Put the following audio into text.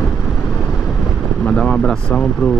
Mandar um abração pro